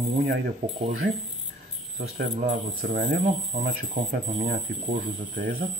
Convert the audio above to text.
Munja ide po koži, ostaje blago crvenilo, ona će kompletno mijenjati kožu, zatezat.